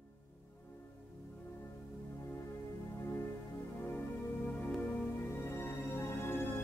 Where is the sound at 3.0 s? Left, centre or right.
Left.